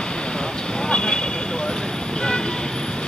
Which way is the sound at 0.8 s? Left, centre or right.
Left.